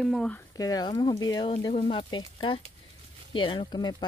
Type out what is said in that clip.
Que grabamos un video donde fuimos a pescar y era lo que me pasó.